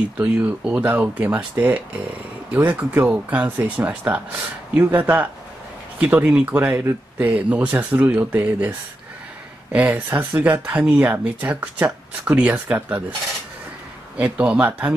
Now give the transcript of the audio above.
というオーダーを受けまして、ようやく今日完成しました。夕方引き取りに来られるって納車する予定です。さすがタミヤ、めちゃくちゃ作りやすかったです。まあ、タミ